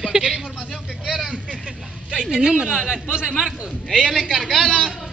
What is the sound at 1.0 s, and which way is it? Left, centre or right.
Vehicle, centre.